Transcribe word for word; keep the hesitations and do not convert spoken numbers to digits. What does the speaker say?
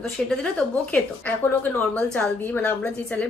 তো সেটা দিলে তবুও খেত। এখন ওকে নর্মাল চাল দিয়ে, মানে আমরা যে চালের